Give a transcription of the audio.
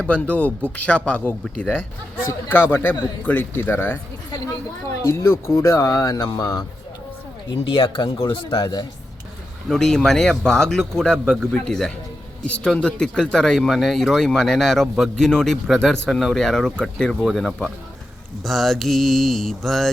ಬಂದು book shop ಆಗೋಗ್ಬಿಟ್ಟಿದೆ. ಸಿಕ್ಕಾಬಟ್ಟೆ ಬುಕ್ಗಳಿಟ್ಟಿದ್ದಾರೆ. ಇಲ್ಲೂ ಕೂಡ ನಮ್ಮ ಇಂಡಿಯಾ ಕಂಗೊಳಿಸ್ತಾ ಇದೆ ನೋಡಿ. ಈ ಮನೆಯ ಬಾಗಿಲು ಕೂಡ ಬಗ್ಬಿಟ್ಟಿದೆ. ಇಷ್ಟೊಂದು ತಿಕ್ಕಲ್ ಥರ ಈ ಮನೆ ಇರೋ ಈ ಮನೆನ ಯಾರೋ ಬಗ್ಗಿ ನೋಡಿ ಬ್ರದರ್ಸ್ ಅನ್ನೋರು ಯಾರು ಕಟ್ಟಿರ್ಬೋದೇನಪ್ಪ. ಭಾಗಿ.